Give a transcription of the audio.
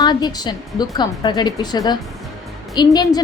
അധ്യക്ഷൻ ദുഃഖം പ്രകടിപ്പിച്ചത്. ഇന്ത്യൻ.